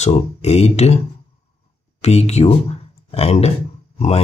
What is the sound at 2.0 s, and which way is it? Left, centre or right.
Speech, left.